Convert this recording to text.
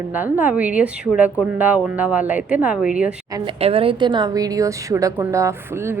నా వీడియోస్ చూడకుండా ఉన్న వాళ్ళైతే నా వీడియోస్, అండ్ ఎవరైతే నా వీడియోస్ చూడకుండా ఫుల్.